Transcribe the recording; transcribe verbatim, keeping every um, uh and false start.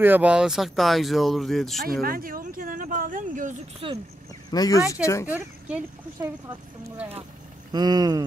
Buraya bağlasak daha güzel olur diye düşünüyorum. Hayır, bence yolun kenarına bağlayalım, gözüksün. Ne gözükecek? Herkes görüp gelip kuş evi taksın buraya. Hmm.